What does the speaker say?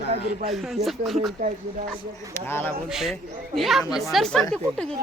आला बोलते. हे आपले सरस्वती कुठं गेली?